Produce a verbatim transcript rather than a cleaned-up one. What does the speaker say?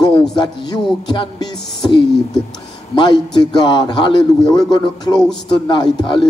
Ghost that you can be saved. Mighty God, hallelujah. We're going to close tonight, hallelujah.